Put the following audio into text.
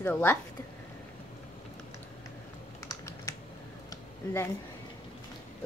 To the left, and then.